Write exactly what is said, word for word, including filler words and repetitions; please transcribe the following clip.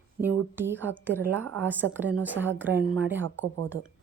ನೀವು ಟೀಗೆ ಹಾಕ್ತಿರಲ್ಲ, ಆ ಸಕ್ಕರೆನೂ ಸಹ ಗ್ರೈಂಡ್ ಮಾಡಿ ಹಾಕ್ಕೋಬೋದು.